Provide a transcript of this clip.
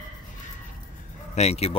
Thank you.